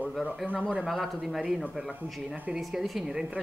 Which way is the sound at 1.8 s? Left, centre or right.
Centre.